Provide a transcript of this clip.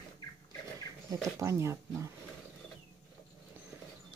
Это понятно.